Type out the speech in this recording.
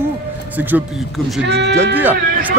C'est que comme j'ai dû déjà le dire, je peux